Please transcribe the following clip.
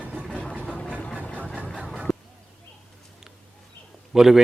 บริเว